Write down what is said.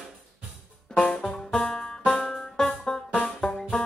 (no speech)